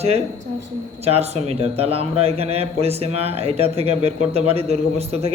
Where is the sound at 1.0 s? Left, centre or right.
Right.